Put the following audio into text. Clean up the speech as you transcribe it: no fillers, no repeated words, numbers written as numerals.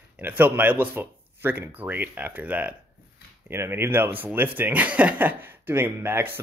And it felt, my elbows felt freaking great after that. You know what I mean? Even though I was lifting, doing max.